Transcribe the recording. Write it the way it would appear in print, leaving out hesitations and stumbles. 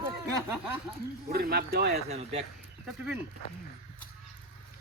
ওটির মাপ দেওয়াই আছে দেখ। টিফিন।